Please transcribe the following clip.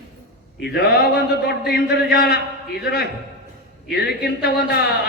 ಇದ ಒಂದು ದೊಡ್ಡ ಇಂದ್ರಜಾಲ. ಇದಕ್ಕಿಂತ ಒಂದು.